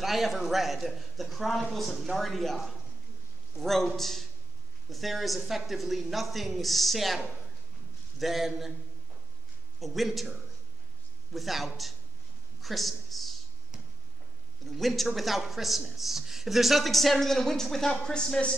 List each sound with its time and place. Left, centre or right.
0.0 s a man's voice: centre
9.8 s a man's voice: centre
14.7 s a man's voice: centre